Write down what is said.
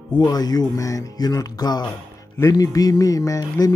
Who are you, man? You're not God. Let me be me, man. Let me.